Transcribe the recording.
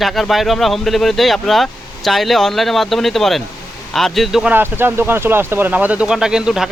ঢাকার বাইরেও আমরা হোম ডেলিভারি দিই, আপনারা চাইলে অনলাইনের মাধ্যমে নিতে পারেন। আর যদি দোকানে আসতে চান দোকানে চলে আসতে পারেন। আমাদের দোকানটা কিন্তু ঢাকা।